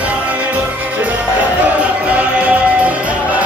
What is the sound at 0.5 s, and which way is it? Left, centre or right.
Music, centre.